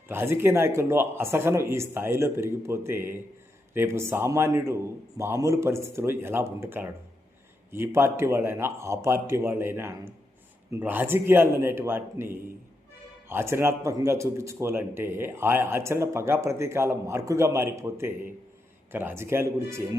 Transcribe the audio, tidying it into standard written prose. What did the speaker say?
రాజకీయ నాయకుల్లో అసహనం ఈ స్థాయిలో పెరిగిపోతే రేపు సామాన్యుడు మామూలు పరిస్థితిలో ఎలా ఉండగలడు? ఈ పార్టీ వాళ్ళైనా ఆ పార్టీ వాళ్ళైనా రాజకీయాలు అనేటి వాటిని ఆచరణాత్మకంగా చూపించుకోవాలంటే ఆ ఆచరణ పగా ప్రతీకాల మార్కుగా మారిపోతే ఇక రాజకీయాల గురించి ఏం